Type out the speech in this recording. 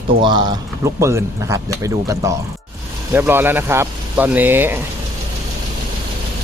ตัวลูกปืนนะครับ เดี๋ยวไปดูกันต่อ เรียบร้อยแล้วนะครับ ตอนนี้